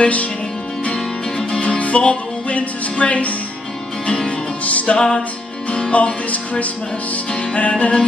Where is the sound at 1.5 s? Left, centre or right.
Left.